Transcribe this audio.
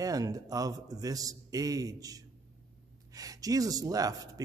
End of this age. Jesus left.